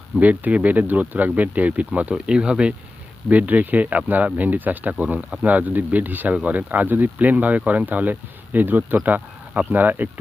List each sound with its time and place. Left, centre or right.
0.2 s speech: right